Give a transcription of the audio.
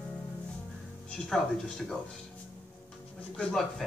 She's probably just a ghost. Like a good luck.